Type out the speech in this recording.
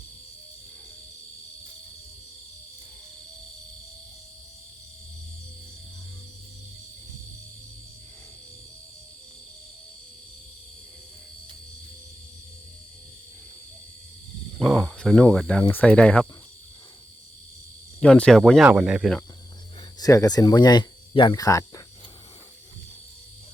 โอ้สนุกดังใส่ได้ครับ ย้อนเสือกบ่ยาวปานใดพี่น้อง เสือกกับเส้นบ่ใหญ่ย่านขาด